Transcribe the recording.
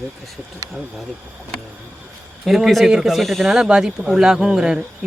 பெருங்குன்ற இயற்கை சீற்றத்தினால பாதிப்புக்கு உள்ளாகுங்கிறாரு.